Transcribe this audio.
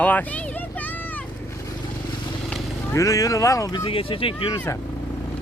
Yavaş. Yürü yürü lan, o bizi geçecek, yürü sen.